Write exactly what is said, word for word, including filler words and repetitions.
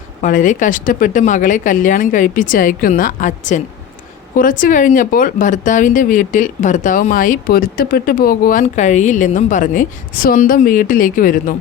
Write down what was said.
വളരെ കഷ്ടപ്പെട്ട് മകളെ കല്യാണം കഴിപ്പിച്ചയക്കുന്ന അച്ഛൻ. കുറച്ചു കഴിഞ്ഞപ്പോൾ ഭർത്താവിന്റെ വീട്ടിൽ ഭർത്താവുമായി പൊരുത്തപ്പെട്ടു പോകുവാൻ കഴിയില്ലെന്നും പറഞ്ഞ് സ്വന്തം വീട്ടിലേക്ക് വരുന്നു.